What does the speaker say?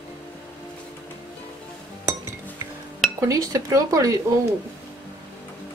Ako niste probali ovu